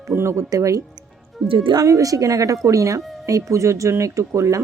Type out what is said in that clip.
পূর্ণ করতে পারি। যদিও আমি বেশি কেনাকাটা করি না, এই পুজোর জন্য একটু করলাম।